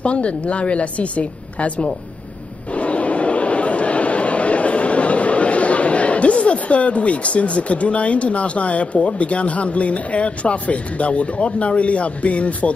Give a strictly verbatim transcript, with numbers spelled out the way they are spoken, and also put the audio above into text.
Correspondent Larry Lasisi has more. This is the third week since the Kaduna International Airport began handling air traffic that would ordinarily have been for